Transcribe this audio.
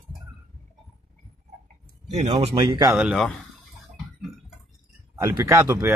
Είναι όμως μαγικά, δεν λέω. Αλπικά τοπία.